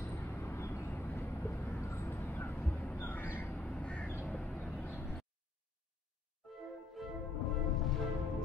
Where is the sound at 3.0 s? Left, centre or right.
Left.